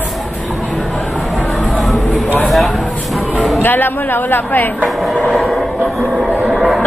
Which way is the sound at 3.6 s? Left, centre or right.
Left.